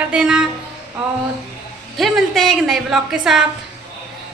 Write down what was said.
देना। और फिर मिलते हैं एक नए ब्लॉग के साथ।